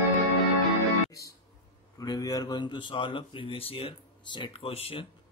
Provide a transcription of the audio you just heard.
Today we are going to solve a previous year set question.